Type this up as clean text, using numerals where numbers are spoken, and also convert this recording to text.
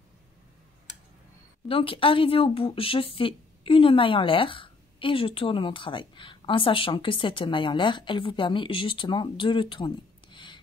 Donc arrivé au bout, je fais une maille en l'air et je tourne mon travail, en sachant que cette maille en l'air, elle vous permet justement de le tourner.